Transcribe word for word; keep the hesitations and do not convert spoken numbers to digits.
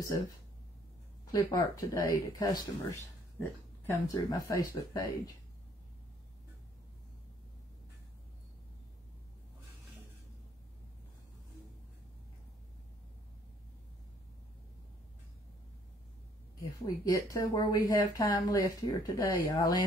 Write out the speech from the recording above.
Of clip art today to customers that come through my Facebook page. If we get to where we have time left here today, I'll